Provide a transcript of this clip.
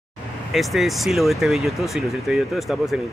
Este es Silo TV YouTube, Silo TV YouTube. Estamos en el